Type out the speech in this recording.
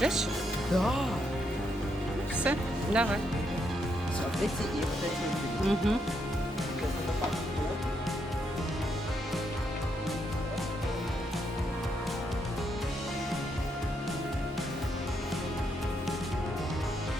Береш? Да. Ну, все, давай. Вот эти и вот эти. Угу.